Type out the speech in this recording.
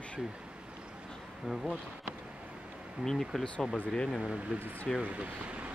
Ну и вот мини-колесо обозрения, наверное, для детей уже тут.